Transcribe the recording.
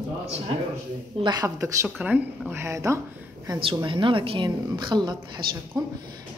الله يحفظك، شكرا. وهذا هانتوما هنا راه كاين مخلط حاشاكم.